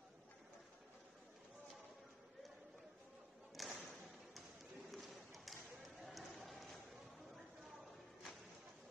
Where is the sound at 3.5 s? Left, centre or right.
Centre.